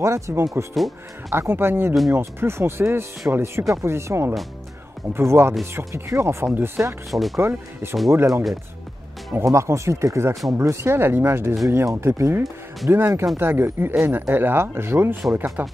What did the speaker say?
Relativement costaud, accompagné de nuances plus foncées sur les superpositions en daim. On peut voir des surpiqûres en forme de cercle sur le col et sur le haut de la languette. On remarque ensuite quelques accents bleu ciel à l'image des œillets en TPU, de même qu'un tag UNLA jaune sur le carter.